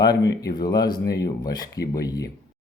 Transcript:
Армію і вела з нею важкі бої.